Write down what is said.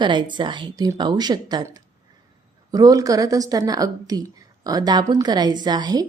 करायचं आहे. तुम्ही पाहू शकतात, रोल करत असताना अगदी दाबून करायचं आहे.